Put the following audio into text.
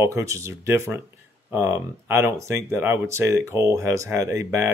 Coaches are different. I don't think that I would say that Cole has had a bad